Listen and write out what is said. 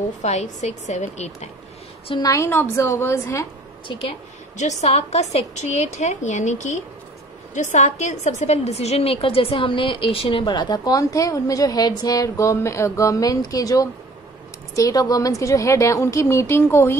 5 6 7 8 9। सो 9 observers हैं, ठीक है। जो सार्क का सेक्रेटरिएट है, यानी कि जो सार्क के सबसे पहले डिसीजन मेकर, जैसे हमने एशियन में पढ़ा था, कौन थे उनमें जो हेड्स हैं, गवर्नमेंट के जो स्टेट और गवर्नमेंट के जो हेड हैं, उनकी मीटिंग को ही।